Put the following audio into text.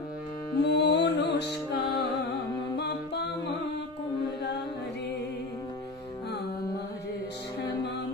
মনস্কাম মাপা মা কোমরা রে, আমার শ্যামা।